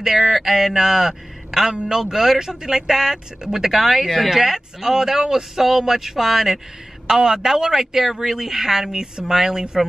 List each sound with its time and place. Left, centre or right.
0.0 s speech: centre